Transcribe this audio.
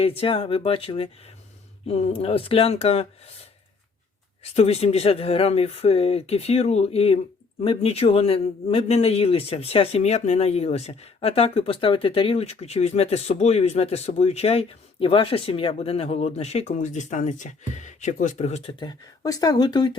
Яйця, ви бачили, склянка 180 грамів кефіру, і ми б не наїлися, вся сім'я б не наїлася. А так ви поставите тарілочку, чи візьмете з собою чай, і ваша сім'я буде не голодна, ще й комусь дістанеться, ще когось пригостите. Ось так готуйте.